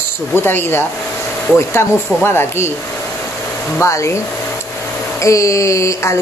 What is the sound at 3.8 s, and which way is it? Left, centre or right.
Speech, left.